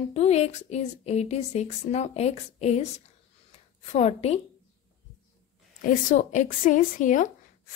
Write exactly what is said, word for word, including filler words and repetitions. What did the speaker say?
two x is eighty-six. Now x is forty. So x is here.